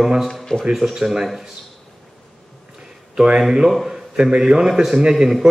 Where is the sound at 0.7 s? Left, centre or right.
Centre.